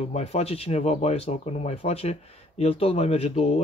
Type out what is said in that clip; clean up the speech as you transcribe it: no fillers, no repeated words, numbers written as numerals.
Mai face cineva baie sau că nu mai face, el tot mai merge 2 ore.